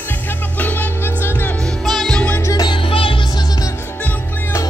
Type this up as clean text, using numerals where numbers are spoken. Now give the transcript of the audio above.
Chemical weapons and their bioengineered viruses and their nuclear.